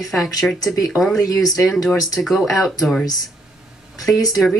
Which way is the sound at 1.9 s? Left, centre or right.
Left.